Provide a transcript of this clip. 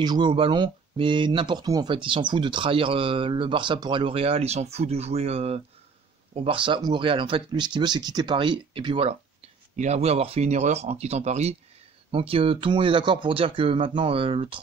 Jouer au ballon, mais n'importe où en fait. Il s'en fout de trahir le Barça pour aller au Real, il s'en fout de jouer au Barça ou au Real. En fait, lui, ce qu'il veut, c'est quitter Paris, et puis voilà. Il a avoué avoir fait une erreur en quittant Paris. Donc tout le monde est d'accord pour dire que maintenant le